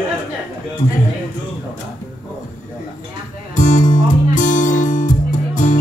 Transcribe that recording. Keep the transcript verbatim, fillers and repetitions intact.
Okay.